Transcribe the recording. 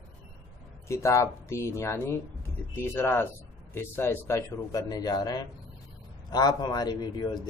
किताब 3 यानी तीसरा हिस्सा इसका शुरू करने जा रहे हैं। आप हमारी वीडियोस।